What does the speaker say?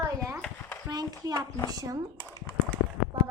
Böyle renkli yapmışım. Baba.